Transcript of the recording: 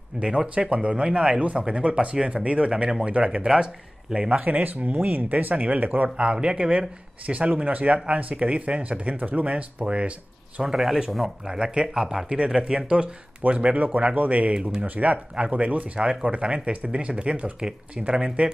De noche, cuando no hay nada de luz, aunque tengo el pasillo encendido y también el monitor aquí atrás, la imagen es muy intensa a nivel de color. Habría que ver si esa luminosidad ANSI que dicen, 700 lumens, pues son reales o no. La verdad es que a partir de 300 puedes verlo con algo de luminosidad, algo de luz y se va a ver correctamente. Este tiene 700, que sinceramente